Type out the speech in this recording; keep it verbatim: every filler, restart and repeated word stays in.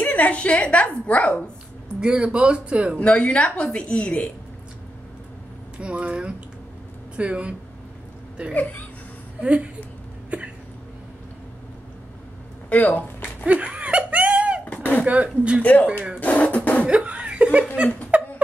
Eating that shit. That's gross. You're supposed to. No, you're not supposed to eat it. One, two, three. Ew. I got juicy Ew. pear.